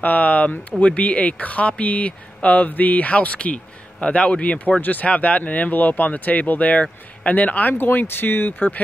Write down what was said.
would be a copy of the house key. That would be important. Just have that in an envelope on the table there. And then I'm going to prepare.